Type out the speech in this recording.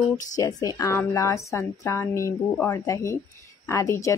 Fruits जैसे आंवला, संतरा, नींबू और दही आदि।